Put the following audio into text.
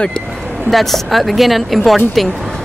That's again an important thing.